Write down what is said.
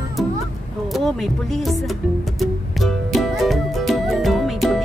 Oo, may pulis. Yan o, may pulis.